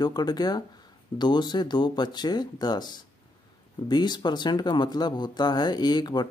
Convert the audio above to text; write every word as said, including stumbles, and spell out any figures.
Cut गया, दो से दो पच्चे दस। बीस परसेंट का मतलब होता है एक बटा।